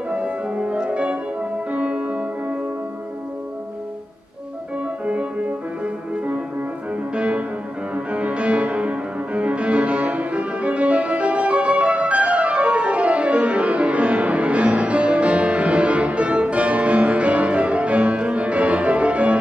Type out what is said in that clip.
(no speech)